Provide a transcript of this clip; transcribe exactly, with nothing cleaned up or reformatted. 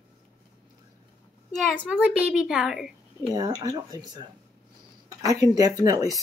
Yeah, it smells like baby powder. Yeah, I don't think so. I can definitely